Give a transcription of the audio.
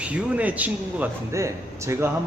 비운의 친구인 것 같은데 제가.